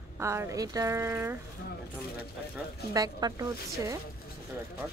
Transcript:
আর এটার ব্যাক পার্টটা হচ্ছে।